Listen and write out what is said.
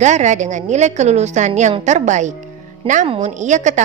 Negara dengan nilai kelulusan yang terbaik. Namun ia